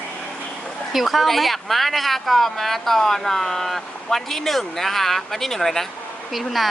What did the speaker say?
หิวข้าวไหม ใครอยากมานะคะ ก็มาตอนวันที่1นะคะ วันที่1อะไรนะ มิถุนา